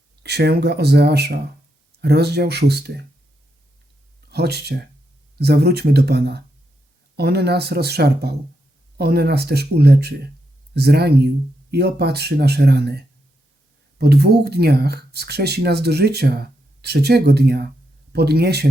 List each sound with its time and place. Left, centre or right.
0.2 s speech: right
4.3 s speech: right